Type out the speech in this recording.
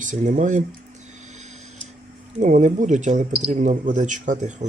Немає. Ну, вони будуть, але потрібно буде чекати хвилин.